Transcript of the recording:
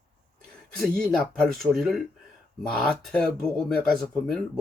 그래서 이 나팔 소리를 마태복음에 가서 보면.